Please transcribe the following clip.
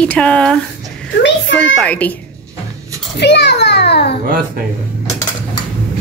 मीठा full party. Flower.